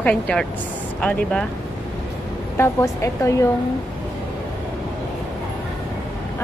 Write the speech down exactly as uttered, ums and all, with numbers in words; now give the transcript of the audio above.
Church. O, diba? Tapos, ito yung